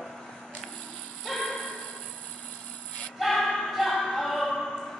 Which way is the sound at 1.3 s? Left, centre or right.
Centre.